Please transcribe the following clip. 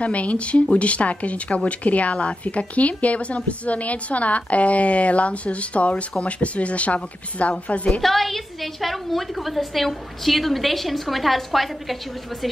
O destaque que a gente acabou de criar lá fica aqui. E aí você não precisa nem adicionar lá nos seus stories, como as pessoas achavam que precisavam fazer. Então é isso, gente. Espero muito que vocês tenham curtido. Me deixem nos comentários quais aplicativos vocês